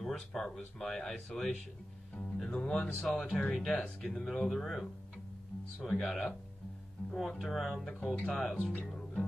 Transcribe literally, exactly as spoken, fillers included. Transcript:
The worst part was my isolation and the one solitary desk in the middle of the room. So I got up and walked around the cold tiles for a little bit.